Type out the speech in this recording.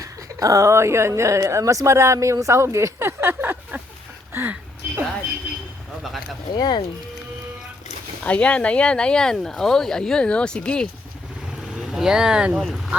Oo, yun. Mas marami yung sahog eh. Yan. Oh, baka tapos. Ayan. Ayan, ayan, ayan. Oh, ayun, oh, sige. Ayan.